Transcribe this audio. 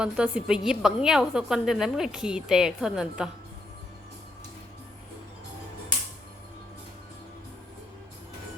อนตัวสิไปหยิบบักแง้วซะก่อนจั่งใดมันก็ขี้แตกเท่านั้นตั่ว